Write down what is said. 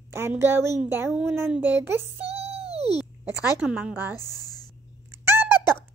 I'm going down under the sea. Let's like Among Us. I'm a dog.